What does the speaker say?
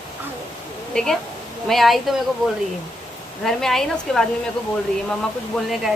ठीक है, मैं आई तो मेरे को बोल रही है, घर में आई ना उसके बाद में मेरे को बोल रही है मम्मा कुछ बोलने का है।